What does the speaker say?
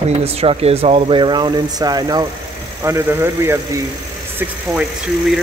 Clean this truck is all the way around, inside and out. Under the hood, we have the 6.2 liter.